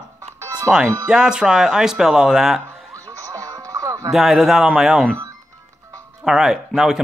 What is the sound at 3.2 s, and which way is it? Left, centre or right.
Music, right.